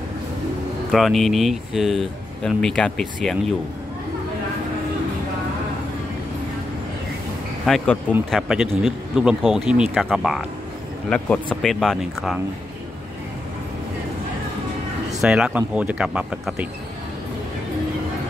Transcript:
กรณีนี้คือมันมีการปิดเสียงอยู่ ให้กดปุ่มแท็บไปจนถึงรูปลำโพงที่มีกากบาท และกด spacebar หนึ่งครั้ง สัญลักษณ์ลำโพงจะกลับมาปกติ